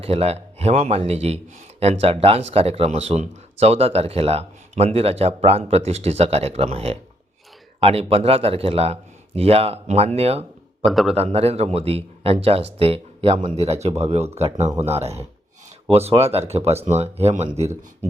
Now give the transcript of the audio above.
तारखेला हेमा मालिनीजी यांचा डान्स कार्यक्रम असून 14 तारखेला मंदिराच्या प्राणप्रतिष्ठेचा कार्यक्रम आहे आणि 15 तारखेला या माननीय पंतप्रधान नरेंद्र मोदी यांच्या हस्ते या मंदिराचे भव्य उद्घाटन होणार आहे व 16 तारखेपासनं हे मंदिर.